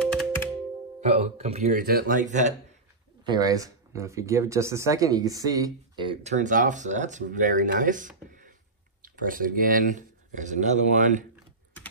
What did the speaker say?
Uh oh, computer didn't like that. Anyways, now if you give it just a second, you can see it turns off, so that's very nice. Press it again. There's another one.